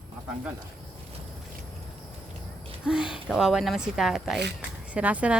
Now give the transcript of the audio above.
Matanggal ah. Kawawa naman si tatay. Sira-sira.